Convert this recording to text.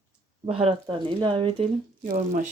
Baharatlarını ilave edelim. Yoğurma.